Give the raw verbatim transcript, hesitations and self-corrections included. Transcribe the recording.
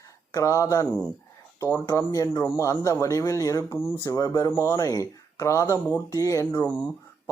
கிராதன் தோற்றம் என்றும் அந்த வடிவில் இருக்கும் சிவபெருமானை கிராதமூர்த்தி என்றும்.